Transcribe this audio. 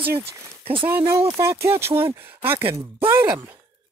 Lizards, because I know if I catch one, I can bite them.